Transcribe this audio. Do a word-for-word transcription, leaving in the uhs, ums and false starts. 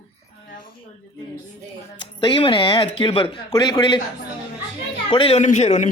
ತೆಗಿ ಮನೆ, ಅದು ಕೀಳ್ಬಾರ್ದು. ಕುಡಿಲಿ, ಕುಡಿಲಿ, ಕುಡಿಲಿ. ಒಂದು ನಿಮಿಷ ಇರು, ಒಂದು ನಿಮಿಷ.